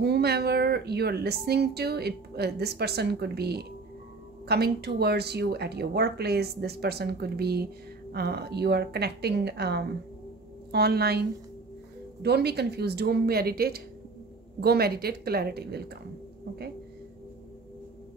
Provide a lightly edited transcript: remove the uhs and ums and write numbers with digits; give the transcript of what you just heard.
Whomever you're listening to, this person could be coming towards you at your workplace. This person could be you are connecting online. Don't be confused. Do meditate. Go meditate. Clarity will come. Okay.